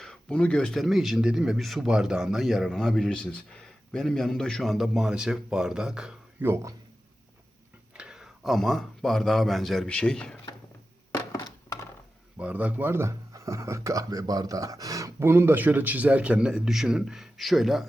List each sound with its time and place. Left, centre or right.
0.0 s a sound: centre
0.7 s a man's voice: centre
6.4 s speech: right
7.9 s a sound: centre
8.5 s a man's voice: centre
9.8 s speech: centre
12.4 s speech: right
13.3 s speech: right
15.2 s a man's voice: right; by 17.8 s centre